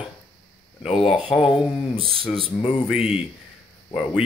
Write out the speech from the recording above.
Enola Holmes' movie, where we